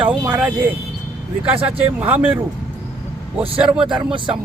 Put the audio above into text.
शाहू महाराज हे विकासाचे महामेरू व सर्व धर्म.